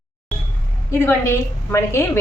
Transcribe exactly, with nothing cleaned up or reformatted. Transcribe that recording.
ఇదిగోండి మనకి.